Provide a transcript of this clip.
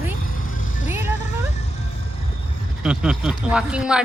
ರೀ ರೀ ಎಲ್ಲಾದ್ರೂ ನೋಡು. ವಾಕಿಂಗ್ ಮಾಡಿ.